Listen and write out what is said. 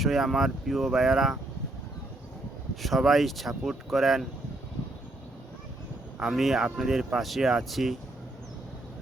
আমার প্রিয় ভাইয়েরা, সবাই সাপোর্ট করেন, আমি আপনাদের পাশে আছি।